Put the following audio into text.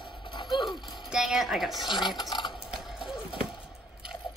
Dang it, I got sniped.